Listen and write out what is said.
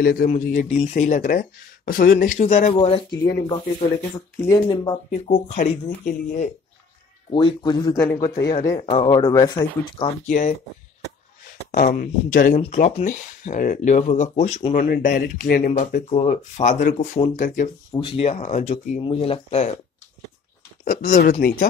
लिए तो मुझे ये डील सही लग रहा है। और सो जो नेक्स्ट न्यूज़ आ रहा है वो आ रहा है किलियन एम्बाप्पे को लेकर। सो किलियन एम्बाप्पे को खरीदने के लिए कोई कुछ भी करने को तैयार है और वैसा ही कुछ काम किया है जर्गन क्लॉप ने, लिवरपूल का कोच। उन्होंने डायरेक्ट किलियन एम्बाप्पे को फादर को फ़ोन करके पूछ लिया, जो कि मुझे लगता है ज़रूरत नहीं था।